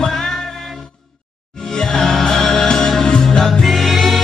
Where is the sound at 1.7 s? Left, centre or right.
Centre.